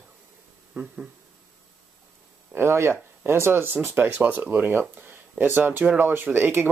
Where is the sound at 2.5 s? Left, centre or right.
Right.